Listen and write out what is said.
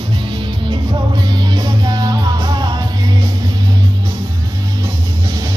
Ikaw rin ang.